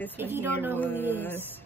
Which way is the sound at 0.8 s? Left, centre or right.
Centre.